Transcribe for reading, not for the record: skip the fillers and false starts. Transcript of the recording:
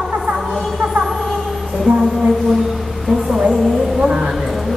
ค่ะสามีค่ะสามี เสียดายจังเลยคุณสวยๆอย่างนี้เนาะ อ่าเนี่ย